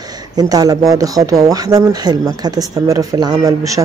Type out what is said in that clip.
انت على بعد خطوة واحدة من حلمك، هتستمر في العمل بشكل.